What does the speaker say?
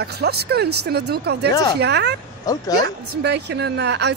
Glaskunst en dat doe ik al 30 jaar. Oké. Ja, het is een beetje een